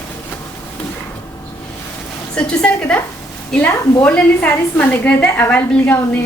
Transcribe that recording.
So చూసారు కదా, ఇలా బోల్డ్ అన్ని శారీస్ మన దగ్గర అయితే అవైలబుల్గా ఉన్నాయి.